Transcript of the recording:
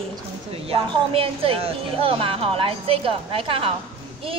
往后面这里1、2嘛，哈，来这个来看好，一。